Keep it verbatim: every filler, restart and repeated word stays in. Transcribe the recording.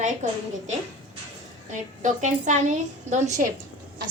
Fry करून घेते आणि डोक्यांचा आणि दोन शेप.